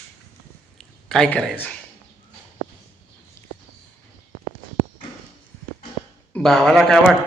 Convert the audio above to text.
काय करायचं? भावाला काय वाटतं?